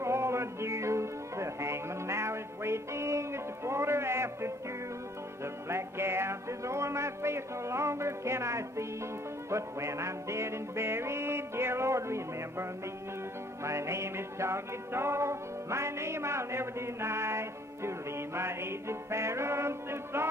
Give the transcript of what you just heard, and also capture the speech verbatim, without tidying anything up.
All adieu. The hangman now is waiting, it's a quarter after two. The black cap is o'er my face, no longer can I see. But when I'm dead and buried, dear Lord, remember me. My name is Charles Guiteau, my name I'll never deny. To leave my aged parents who saw.